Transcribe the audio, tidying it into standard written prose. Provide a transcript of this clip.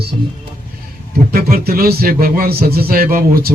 పుట్టపర్తిలో శ్రీ భగవాన్ సత్యసాయిబాబా ఉత్సవం.